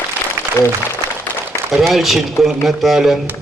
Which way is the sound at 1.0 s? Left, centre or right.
Right.